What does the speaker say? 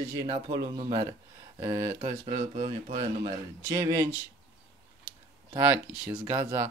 Dzisiaj na polu numer, to jest prawdopodobnie pole numer 9. Tak, i się zgadza.